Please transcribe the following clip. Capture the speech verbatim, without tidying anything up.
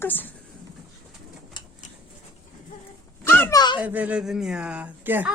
Kız. Ebeledin ya. Gel.